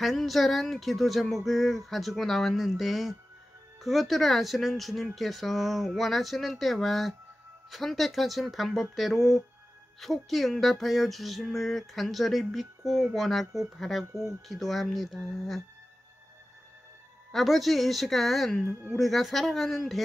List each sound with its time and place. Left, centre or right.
0.0 s music: centre
17.3 s music: centre
18.7 s speech: right
18.9 s music: centre